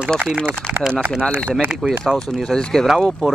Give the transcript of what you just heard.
Los dos himnos nacionales de México y Estados Unidos. Así es que bravo por